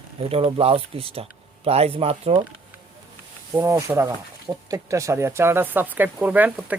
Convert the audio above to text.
এটা হলো ব্লাউজ পিসটা। প্রাইস মাত্র 1500 টাকা প্রত্যেকটা শাড়ি। আর চ্যানেলটা সাবস্ক্রাইব করবেন প্রত্যেক।